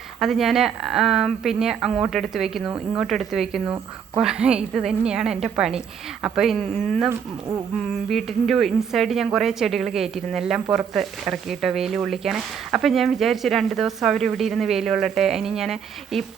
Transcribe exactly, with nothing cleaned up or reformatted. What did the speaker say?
അത് ഞാൻ പിന്നെ അങ്ങോട്ടെടുത്ത് വെക്കുന്നു, ഇങ്ങോട്ടെടുത്ത് വെക്കുന്നു, കുറേ ഇത് തന്നെയാണ് എന്റെ പണി. അപ്പോൾ ഇന്ന് വീട്ടിന്റെ ഇൻസൈഡ് ഞാൻ കുറേ ചെടികൾ കയറ്റിയിരുന്നു, എല്ലാം പുറത്ത് ഇറക്കിയിട്ടോ വെയിൽ കൊള്ളിക്കാൻ. അപ്പം ഞാൻ വിചാരിച്ചു രണ്ട് ദിവസം അവരിവിടെ ഇരുന്ന് വെയിൽ കൊള്ളട്ടെ, ഇനി ഞാൻ ഈ.